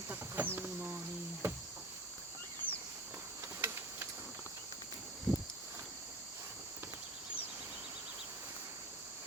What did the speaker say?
Takka nuunoo niin.